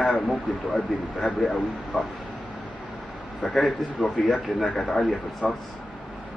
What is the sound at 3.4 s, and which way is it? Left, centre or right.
A man's voice, centre.